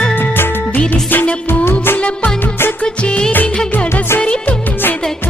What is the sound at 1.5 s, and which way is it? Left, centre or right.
Music of bollywood, left.